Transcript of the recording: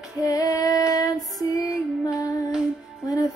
Can't see mine when I